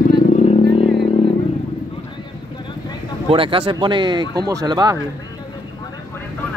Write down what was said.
Por acá se pone combo salvaje.